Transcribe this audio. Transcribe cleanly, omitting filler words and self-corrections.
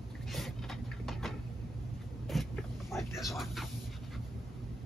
Like this one.